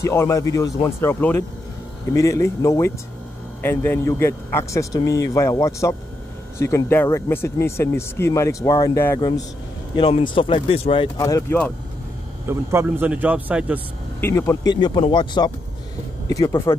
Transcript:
See all my videos once they're uploaded immediately, no wait. And then you get access to me via WhatsApp. So you can direct message me, send me schematics, wiring diagrams, you know, I mean, stuff like this, right? I'll help you out. If you have problems on the job site, just hit me up on WhatsApp. If you prefer.